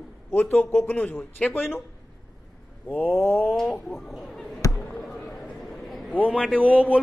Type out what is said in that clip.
ઓ તો કોકનું જ હોય છે, કોઈનું? ઓ ઓ માટે ઓ બોલ.